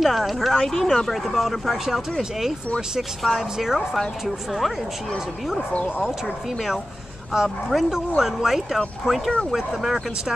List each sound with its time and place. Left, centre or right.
0.0 s speech: centre
5.7 s speech: left
7.3 s speech: centre